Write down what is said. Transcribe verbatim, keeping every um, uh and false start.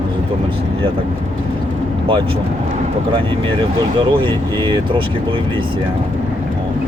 На Житомирщині, я так бачу. По крайней мере, вдоль дороги і трошки були в лісі. О.